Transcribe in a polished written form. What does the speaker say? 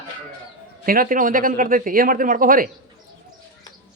ತಿಂಗಳ ತಿಂಗಳ ಒಂದೇ ಕಂತು ಕಟ್ತೈತಿ. ಏನು ಮಾಡ್ತೀರಿ ಮಾಡ್ಕೊ ಹೋರಿ.